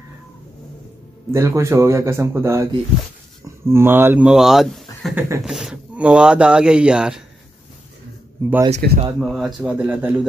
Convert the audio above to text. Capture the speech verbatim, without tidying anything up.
दिल खुश हो गया कसम खुदा की। माल मवाद मवाद आ गया यार। बारिश के साथ मवाद शवाद। अल्लाह।